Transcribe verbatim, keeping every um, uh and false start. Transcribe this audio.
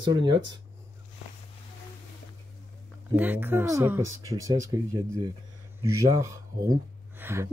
Solognote. On, on sait parce que je le sais, parce qu'il y a des, du jarre roux.